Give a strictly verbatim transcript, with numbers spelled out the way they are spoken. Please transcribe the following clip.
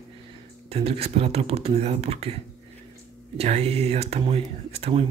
Tendré que esperar otra oportunidad porque ya ahí ya está muy, está muy.